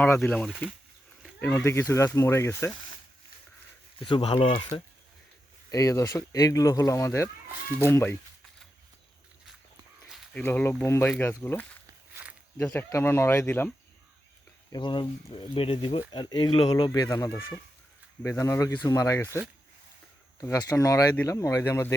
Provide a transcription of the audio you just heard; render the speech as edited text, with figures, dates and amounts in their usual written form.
নড়া দিলাম আর কি। এর মধ্যে কিছু গাছ মরে গেছে, কিছু ভালো আছে। এই যে দর্শক, এইগুলো হলো আমাদের বোম্বাই, এগুলো হলো বোম্বাই গাছগুলো। জাস্ট একটা আমরা নড়াই দিলাম এবং বেড়ে দিব। আর এইগুলো হলো বেদানা দর্শক, বেদানারও কিছু মারা গেছে, তো গাছটা নড়াই দিলাম, নড়াই দিয়ে আমরা।